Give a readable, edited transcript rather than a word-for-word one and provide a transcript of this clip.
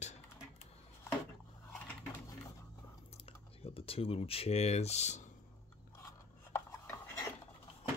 You got the two little chairs.